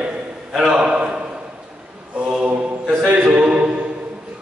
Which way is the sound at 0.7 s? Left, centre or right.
Right.